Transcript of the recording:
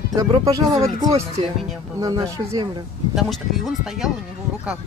Добро пожаловать в гости на нашу землю. Потому что и он стоял у него в руках.